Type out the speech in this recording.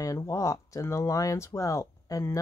walked in the lion's whelp, and